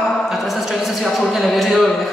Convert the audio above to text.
Na trestné střelení jsem si absolutně nevěřil.